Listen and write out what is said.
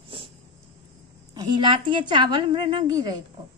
हिलाती है चावल मेरे ना गिरे को।